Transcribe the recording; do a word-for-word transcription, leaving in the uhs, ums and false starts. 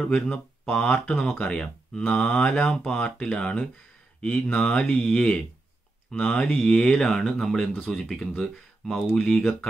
വരുന്ന പാർട്ട് നമുക്കറിയാം. നാലാം പാർട്ടിലാണ് ഈ നാല് എ, നാല് എയിലാണ് നമ്മൾ എന്ത് സൂചിപ്പിക്കുന്നത്? മൗലിക.